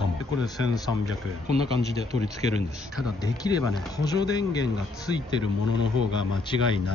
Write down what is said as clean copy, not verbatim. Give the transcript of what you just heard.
も。これ1300円。こんな感じで取り付けるんです。ただできればね、補助電源がついてるものの方が間違いない。